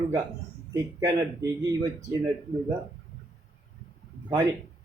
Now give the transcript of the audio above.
తిక్కన దిగి వచ్చినట్లుగా ధ్వని.